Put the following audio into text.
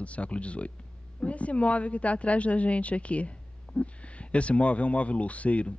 Do século XVIII. Esse móvel que está atrás da gente aqui? Esse móvel é um móvel louceiro.